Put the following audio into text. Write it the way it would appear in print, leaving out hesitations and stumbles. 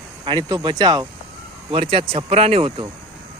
आणि तो बचाव वरच्या छपराने होतो.